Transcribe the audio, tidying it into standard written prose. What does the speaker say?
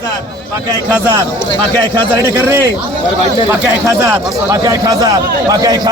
পাকা 1000, পাকা 1000, এটা কার রে? পাকা 1000, পাকা 1000, পাকা।